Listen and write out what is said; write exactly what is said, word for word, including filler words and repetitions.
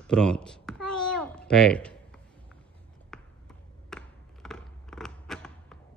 Pronto. Aperta.